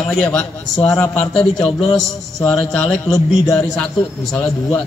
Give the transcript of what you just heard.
Lagi ya Pak, suara partai dicoblos, suara caleg lebih dari satu, misalnya 2,